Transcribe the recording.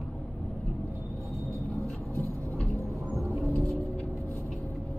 (no speech)